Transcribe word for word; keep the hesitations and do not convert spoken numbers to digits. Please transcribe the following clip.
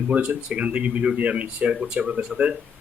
করেছেন, সেখান থেকে ভিডিওটি আমি শেয়ার করছি আপনাদের সাথে।